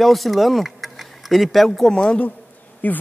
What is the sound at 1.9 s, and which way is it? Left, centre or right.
Speech, centre.